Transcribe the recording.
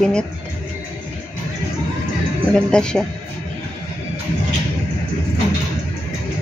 Cabinet. Maganda siya.